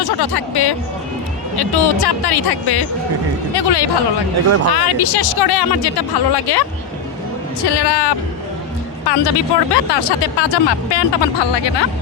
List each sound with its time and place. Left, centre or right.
0.0 s a woman's voice: left
4.4 s speech: right
4.7 s speech: left
7.7 s a woman's voice: left